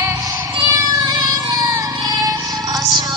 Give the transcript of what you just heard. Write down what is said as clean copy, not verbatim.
Ngelingake. Aja.